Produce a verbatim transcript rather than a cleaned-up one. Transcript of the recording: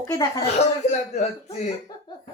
ওকে দেখা যাচ্ছে। আমাকে লাগতে পারছে।